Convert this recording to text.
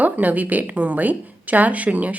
Navi Peth, Mumbai 40.